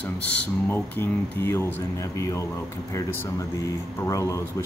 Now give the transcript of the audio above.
Some smoking deals in Nebbiolo compared to some of the Barolos, which